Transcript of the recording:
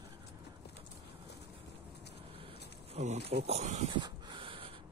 Vamos um pouco.